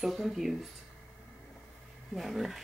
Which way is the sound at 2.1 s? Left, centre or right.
Centre.